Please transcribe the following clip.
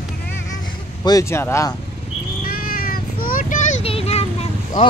పోయి వచ్చినారా? ఫోటోలు దిగినాం మేము.